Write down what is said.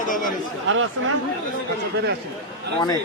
আরো আছে না? আচ্ছা, বেড়ে আসেন। অনেক।